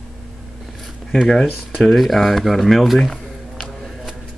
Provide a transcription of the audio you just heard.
Hey guys, today I got a mail day.